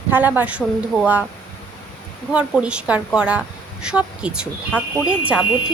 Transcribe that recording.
থালা বাসন ধোয়া, ঘর পরিষ্কার করা, সব কিছু ঠাকুরের যাবতীয়।